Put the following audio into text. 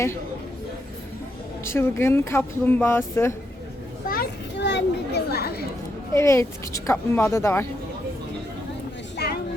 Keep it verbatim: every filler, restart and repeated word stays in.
Çılgın kaplumbağası. Bak, bende de var. Evet, küçük kaplumbağada da var. Ben.